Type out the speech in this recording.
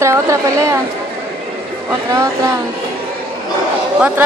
Otra, otra pelea. Otra, otra. Otra.